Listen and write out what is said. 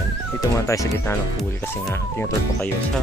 Dito muna tayo sa gitna ng pool kasi nga tinutour ko kayo sa